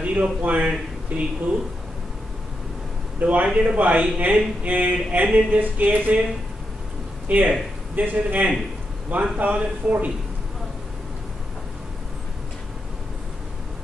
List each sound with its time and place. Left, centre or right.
0.0 s a sound: right
0.4 s a man's voice: right
3.2 s a man's voice: right
7.2 s a man's voice: right